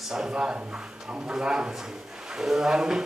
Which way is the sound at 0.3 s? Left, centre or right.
Right.